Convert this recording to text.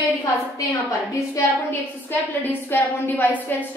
दिखा सकते हैं यहाँ पर d square upon d x square plus d square upon d y square।